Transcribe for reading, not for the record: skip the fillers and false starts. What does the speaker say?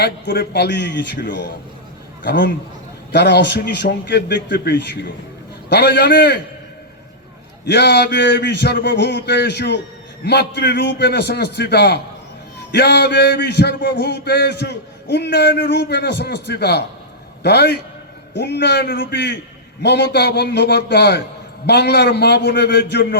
করে পালিয়ে গেছিল, কারণ তারা অশনি সংকেত দেখতে পেয়েছিল। তারা জানে, ইয়া দেবী সর্বভূতেষু মাতৃরূপেণ সংস্থিতা, ইয়া দেবী সর্বভূতেষু উন্নয়ন রূপেণ সংস্থিতা। তাই উন্নয়ন রূপী মমতা বন্দ্যোপাধ্যায় বাংলার মা বোনেদের জন্য।